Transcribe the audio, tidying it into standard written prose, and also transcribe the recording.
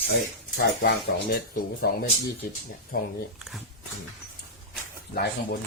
เอ้ยใช่กว้าง2 เมตร สูง2 เมตร 20เนี่ยช่องนี้ ครับ ลายข้างบน